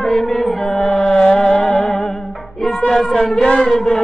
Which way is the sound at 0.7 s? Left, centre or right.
Centre.